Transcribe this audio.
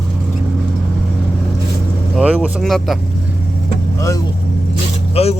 아이고, 썩났다. 아이고, 아이고.